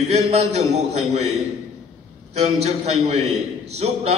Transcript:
Viên Ban Thường vụ Thành ủy, Thường trực Thành ủy giúp đỡ.